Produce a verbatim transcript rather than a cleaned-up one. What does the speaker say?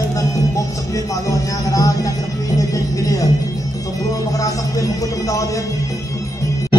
នឹងមុំសង្វៀនបាទលោកអាជ្ញាកណ្ដាលចាត់ទាំងពីរទៅចេញគ្នាសម្រួលមកកណ្ដាលសង្វៀនប្រកួតបន្តទៀត។